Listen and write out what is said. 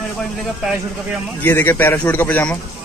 मेरे पास मिलेगा पैराशूट का पजामा। ये देखिए पैराशूट का पजामा।